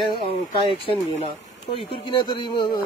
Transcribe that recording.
काय एक्शन घेयना. सो हितून कितें तरी.